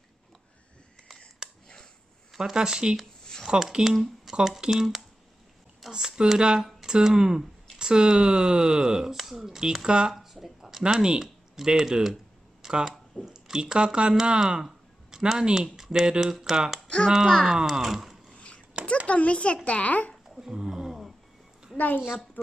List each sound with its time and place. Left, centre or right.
1.4 s a sound: centre
2.3 s speech: centre
10.1 s a sound: centre
10.9 s speech: centre
14.6 s a sound: centre
15.4 s speech: centre
16.8 s a sound: left
17.6 s speech: centre
18.3 s dog: left
19.0 s a child's voice: left
20.3 s roaring cats: centre
21.7 s a woman's voice: left